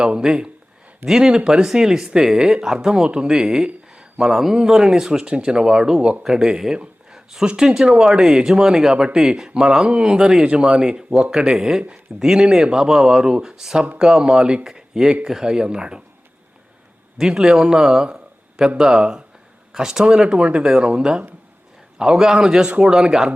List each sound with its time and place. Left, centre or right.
0.0 s speech: centre
17.2 s a man's voice: centre